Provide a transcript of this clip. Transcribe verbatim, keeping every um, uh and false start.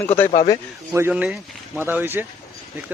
কোথায় পাবে, ওই জন্যেই বাঁধা হয়েছে। দেখতে।